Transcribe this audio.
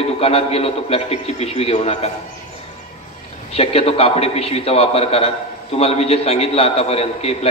दुकानात गेलो तर प्लास्टिकची पिशवी घेऊ नका, शक्यतो कापडी पिशवीचा वापर करा. तुम्हाला मी जे सांगितलं आतापर्यंत की.